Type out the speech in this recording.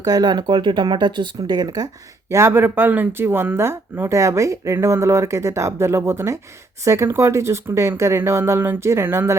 కాయలు అన్ క్వాలిటీ టమాటా చూసుకుంటే కనుక 50 రూపాయల నుంచి 100, 150, 200 వరకు అయితే టాప్ ధరలో పోతున్నాయి. సెకండ్ క్వాలిటీ చూసుకుంటే కనుక 200 నుంచి 200.